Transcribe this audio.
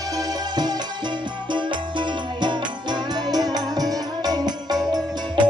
Sayang-sayangane.